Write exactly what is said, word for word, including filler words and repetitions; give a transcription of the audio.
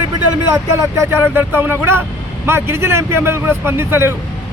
బిడ్డల మీద హత్యలు, అత్యాచారాలు జరుగుతా ఉన్నా కూడా మా గిరిజన ఎంపీ ఎమ్మెల్యేలు కూడా స్పందించలేరు.